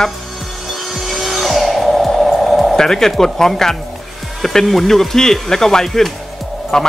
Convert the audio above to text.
แต่ถ้าเกิดกดพร้อมกัน จะเป็นหมุนอยู่กับที่แล้วก็ไวขึ้น ประมาณ